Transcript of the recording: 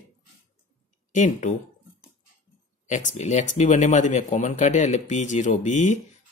Into XB. એટલે XBee બંનેમાંથી મેં કોમન કાઢ્યા, એટલે P0 બી.